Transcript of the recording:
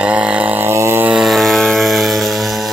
(no speech)